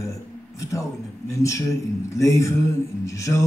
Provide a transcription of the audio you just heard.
Vertrouwen in de mensen, in het leven, in jezelf.